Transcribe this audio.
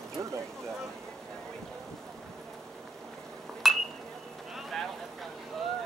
Dirt up that one.